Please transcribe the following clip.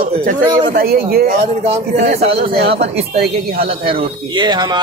चाचा ये बताइए, ये कितने सालों से यहाँ पर इस तरीके की हालत है रोड की? ये हमारे।